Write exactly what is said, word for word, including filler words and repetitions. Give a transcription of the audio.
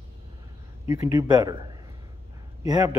You can do better. You have done.